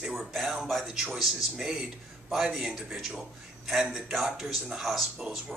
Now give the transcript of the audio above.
They were bound by the choices made by the individual, and the doctors and the hospitals were